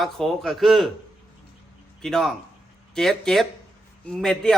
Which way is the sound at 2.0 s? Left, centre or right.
Centre.